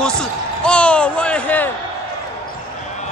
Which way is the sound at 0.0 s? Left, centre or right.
Centre.